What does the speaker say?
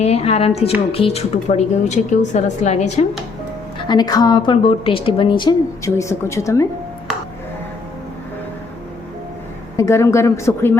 આરામથી જો ઘી છૂટું પડી ગયું છે, કેવું સરસ લાગે છે અને ખાવામાં પણ બહુ ટેસ્ટી બની છે, જોઈ શકો છો તમે. ગરમ ગરમ સુખડીમાં.